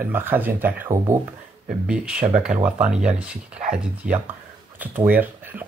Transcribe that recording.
المخازن تاع الحبوب بالشبكة الوطنية للسكك الحديدية وتطوير.